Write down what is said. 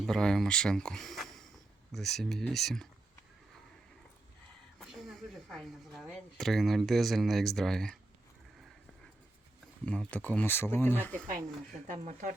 Збираю машинку за 7,8. Машина дуже файна була, видиш? 3.0 дизель на X-Drive. На такому салоні. Мати файну машину, там мотор.